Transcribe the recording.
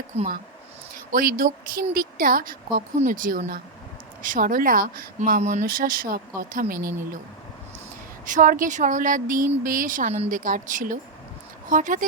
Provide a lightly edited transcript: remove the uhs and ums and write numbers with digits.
মা, ওই দক্ষিণ দিকটা কখনো যেও না। সরলা মা মনসার সব কথা মেনে নিল। স্বর্গে সরলার দিন বেশ আনন্দে কাটছিল। হঠাৎ।